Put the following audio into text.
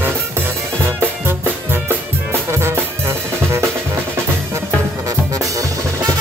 (no speech)